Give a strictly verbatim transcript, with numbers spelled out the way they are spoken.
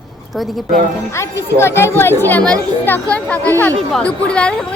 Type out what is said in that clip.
তো ওইদিকে প্যানকেক আর পিসি ওটাই বলছিলাম, বলে পিসি তখন সকাল দুপুরবেলা।